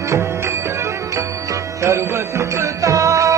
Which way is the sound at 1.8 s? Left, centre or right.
Right.